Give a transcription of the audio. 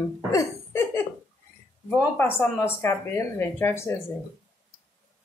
Vamos passar no nosso cabelo, gente. Olha pra vocês verem.